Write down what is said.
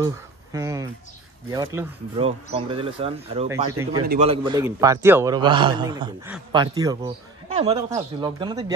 বিয়া পাতলো। ব্ৰ, কংগ্ৰেচুলেশ্যন। আৰু পাৰ্টিটো মানে দিব লাগিব দেই কিন্তু। পাৰ্টি হ'ব ৰ'বা, পাৰ্টি হ'ব। মই এটা কথা ভাবিছোঁ, লকডাউনতে বিয়া।